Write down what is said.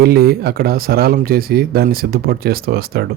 వెళ్ళి అక్కడ సరాలం చేసి దాన్ని సిద్ధపాటు చేస్తూ వస్తాడు.